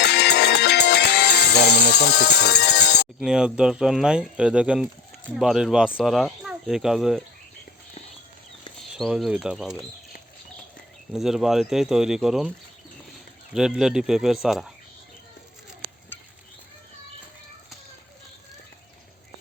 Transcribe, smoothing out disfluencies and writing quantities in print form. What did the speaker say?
Germination ঠিক থাকবে। নেওয়ার দরকার নাই। এই দেখেন বাড়ির বাচ্চারা এই কাজে সহযোগিতা পাবেন। নিজের বাড়িতেই তৈরি করুন রেড লেডি পেঁপের চারা।